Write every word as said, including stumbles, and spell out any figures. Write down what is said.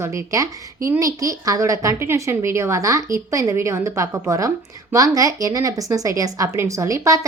சொல்லியிருக்கேன். இன்றைக்கி அதோட கண்டினியூஷன் வீடியோவாக தான் இப்போ இந்த வீடியோ வந்து பார்க்க போகிறோம். வாங்க, என்னென்ன பிஸ்னஸ் ஐடியாஸ் அப்படின்னு சொல்லி பார்த்து.